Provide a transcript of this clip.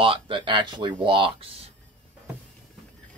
That actually walks.